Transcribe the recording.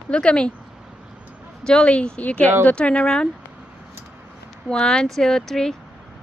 Look at me. Jolie, you can't go turn around. 1, 2, 3.